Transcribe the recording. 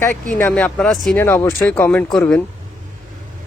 কি নামে আপনারা চিনেন অবশ্যই কমেন্ট করবেন।